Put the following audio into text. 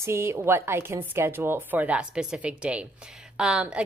See what I can schedule for that specific day.